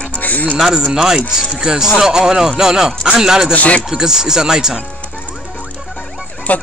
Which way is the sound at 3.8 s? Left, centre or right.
Centre.